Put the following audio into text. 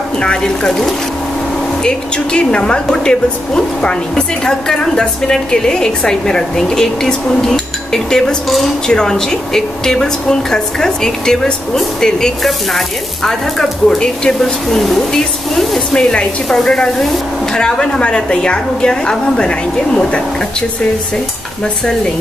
नारियल का दूध, 1 चुटकी नमक, 2 टेबलस्पून पानी। इसे ढककर हम 10 मिनट के लिए एक साइड में रख देंगे। 1 टीस्पून घी, 1 टेबलस्पून चिरौंजी, 1 टेबलस्पून खसखस, 1 टेबलस्पून तिल, 1 कप नारियल, आधा कप गुड़, 1 टेबलस्पून दूध, टीस्पून इसमें इलायची पाउडर डाल रही हूँ। भरावन हमारा तैयार हो गया है। अब हम बनाएंगे मोदक। अच्छे से इसे मसल लेंगे।